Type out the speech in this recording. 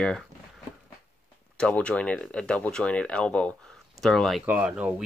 Here, a double jointed elbow. They're like, oh no, we